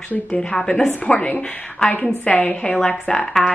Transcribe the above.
Actually did happen this morning. I can say, hey Alexa, add